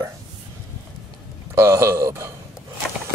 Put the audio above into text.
Hub.